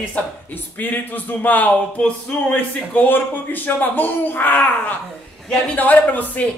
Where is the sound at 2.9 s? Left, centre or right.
Left.